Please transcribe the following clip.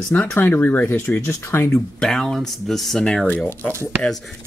It's not trying to rewrite history, it's just trying to balance the scenario as